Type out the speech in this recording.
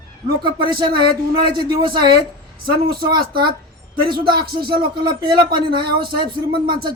लोक परेशान आहेत. उन्हाळ्याचे दिवस आहेत, सण उत्सव असतात, तरी सुद्धा अक्षरशः लोकांना प्यायला पाणी नाही. अहो साहेब, श्रीमंत माणसाची.